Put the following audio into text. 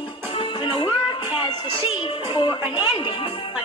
When a word has the C for an ending, like